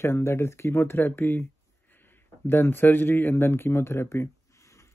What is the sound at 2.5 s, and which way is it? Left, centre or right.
Speech, left.